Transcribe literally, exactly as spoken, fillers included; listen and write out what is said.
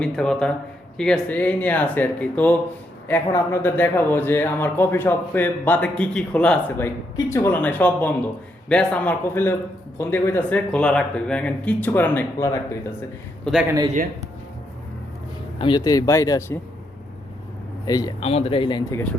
মিথ্যা কথা, ঠিক আছে, এই নিয়ে আছে আর কি। তো এখন আপনাদের দেখাবো যে আমার কফি শপে বাদে কি কি খোলা আছে। ভাই কিচ্ছু খোলা নাই, সব বন্ধ। ব্যাস আমার কফিলে ফোন দিয়ে কইতাছে খোলা রাখতে হইবে, এখন কিচ্ছু করার নাই, খোলা রাখতে হইতাছে। তো দেখেন এই যে আমি যদি বাইরে আসি, এই যে আমাদের এই লাইন থেকে শুরু।